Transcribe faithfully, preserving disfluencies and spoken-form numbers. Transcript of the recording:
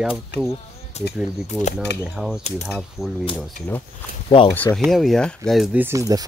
Have two, it will be good. Now the house will have full windows, you know. Wow, so here we are, guys. This is the.